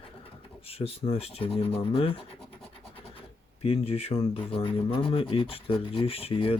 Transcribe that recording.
16 nie mamy. 52 nie mamy i 41.